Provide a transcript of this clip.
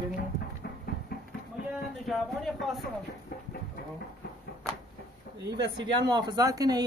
ما یه نگهبانی خواستم. این وسیلیان محافظت کنه.